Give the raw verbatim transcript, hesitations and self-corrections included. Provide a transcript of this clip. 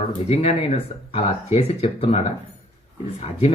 నిజంగానే ఈయన అలా చేసి చెప్తున్నాడా? ఇది సాధ్యమే?